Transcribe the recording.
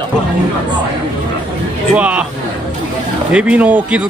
うわー、エビの沖漬。